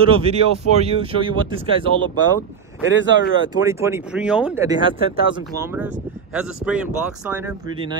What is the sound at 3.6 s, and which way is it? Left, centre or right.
Speech, centre.